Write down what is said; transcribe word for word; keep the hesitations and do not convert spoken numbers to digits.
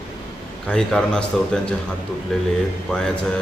काही कारणास्तव त्यांचे हात तुटलेले आहेत, पायाचा.